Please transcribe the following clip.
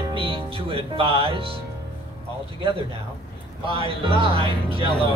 Me to advise, all together now, my lime Jello.